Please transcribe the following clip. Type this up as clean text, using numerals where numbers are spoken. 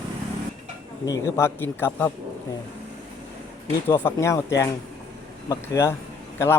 นี่คือผักกินกับครับนี่ มีถั่วฝักยาวแตง มะเขือกะหล่ำ